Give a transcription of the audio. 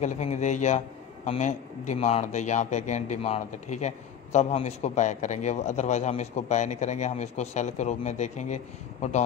Engulfing दे या हमें demand दे, यहाँ पे अगेन डिमांड दे, ठीक है, तब हम इसको बाय करेंगे, अदरवाइज़ हम इसको बाय नहीं करेंगे, हम इसको सेल के रूप में देखेंगे। वो डाउन।